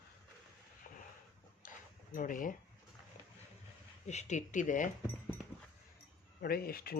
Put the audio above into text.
ನೋಡಿ, ಇಷ್ಟು ಹಿಟ್ಟಿದೆ ನೋಡಿ, ಎಷ್ಟು.